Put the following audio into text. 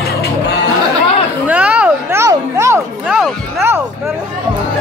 No, no, no, no, no.